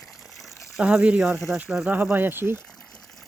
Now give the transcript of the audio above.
Daha veriyor arkadaşlar. Daha baya şey.